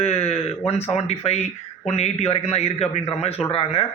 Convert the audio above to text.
175 180 வரைக்கும் தான் இருக்குது அப்படின்ற மாதிரி சொல்கிறாங்க.